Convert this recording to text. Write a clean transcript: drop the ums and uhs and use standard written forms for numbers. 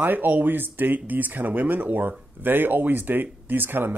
I always date these kind of women, or they always date these kind of